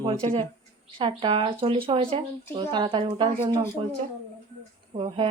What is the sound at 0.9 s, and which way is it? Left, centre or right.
A woman's voice, right.